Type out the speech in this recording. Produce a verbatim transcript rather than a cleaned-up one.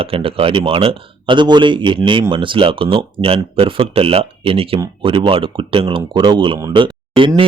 ക്കേണ്ട കാര്യമാണ്. അതുപോലെ എന്നെയും മനസ്സിലാക്കുന്നു. ഞാൻ പെർഫെക്റ്റ് അല്ല, എനിക്കും ഒരുപാട് കുറ്റങ്ങളും കുറവുകളുമുണ്ട്. എന്നെ.